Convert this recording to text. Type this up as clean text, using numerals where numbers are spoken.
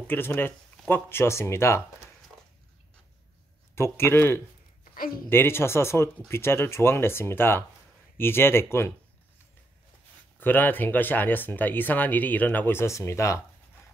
도끼를 손에 꽉 쥐었습니다. 도끼를 내리쳐서 빗자루를 조각냈습니다. 이제야 됐군. 그러나 된 것이 아니었습니다. 이상한 일이 일어나고 있었습니다.